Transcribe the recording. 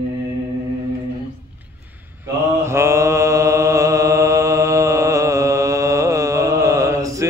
कहा।